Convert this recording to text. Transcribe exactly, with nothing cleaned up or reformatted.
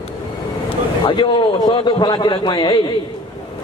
यो सर्दो फलातिर गएँ है।